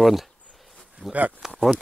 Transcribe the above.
Вон, Так. вот.